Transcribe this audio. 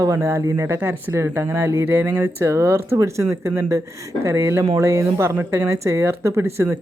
അലീനയുടെ കരച്ചിൽ കേട്ടോ. അങ്ങനെ അലീനേനെ ഇങ്ങനെ ചേർത്ത് പിടിച്ച് നിൽക്കുന്നുണ്ട്. കരയിലെ മോളെ എന്നും പറഞ്ഞിട്ട് ഇങ്ങനെ ചേർത്ത് പിടിച്ച്.